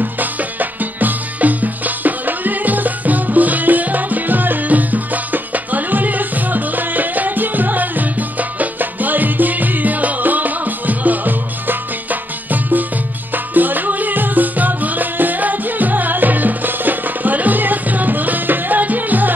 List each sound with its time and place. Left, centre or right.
0.0 s music: right